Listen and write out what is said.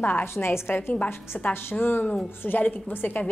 Embaixo, né? Escreve aqui embaixo o que você tá achando, sugere o que você quer ver.